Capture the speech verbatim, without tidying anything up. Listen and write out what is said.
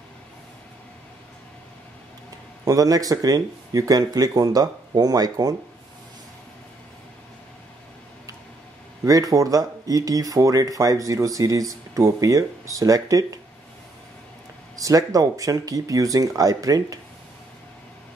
On the next screen, you can click on the home icon. Wait for the E T four eight five zero series to appear. Select it. Select the option Keep Using iPrint.